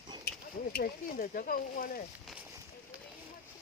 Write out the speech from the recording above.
Tij ntawm cov koj ua ua ne.